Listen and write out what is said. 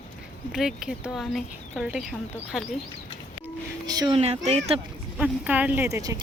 Break घेतो आणि कलटी थांबतो खाली. शिवने आता इथं पण काढले त्याचे.